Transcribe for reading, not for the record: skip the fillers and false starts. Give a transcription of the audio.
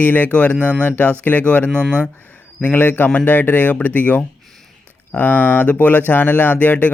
വരുന്നതെന്ന്, ടാസ്കിലേക്ക് വരുന്നതെന്ന് നിങ്ങൾ കമൻറ്റായിട്ട് രേഖപ്പെടുത്തിക്കോ. അതുപോലെ ചാനൽ ആദ്യമായിട്ട്.